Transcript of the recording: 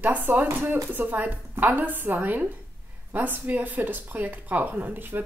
Das sollte soweit alles sein, was wir für das Projekt brauchen. Und ich würde